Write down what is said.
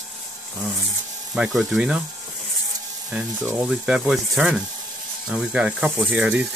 Microduino, and all these bad boys are turning. And we've got a couple here. These